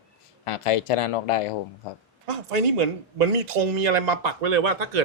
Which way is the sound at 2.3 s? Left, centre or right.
Right.